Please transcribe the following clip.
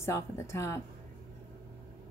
Off at the top.